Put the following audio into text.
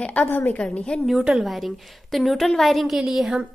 अब हमें करनी है न्यूट्रल वायरिंग। तो न्यूट्रल वायरिंग के लिए हम